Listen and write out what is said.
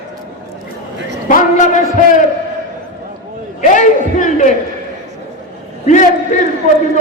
বাংলাদেশের এই ফিল্ডে বিএনপির প্রতি।